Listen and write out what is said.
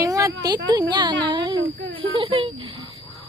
Muaj tib tug nyaj no.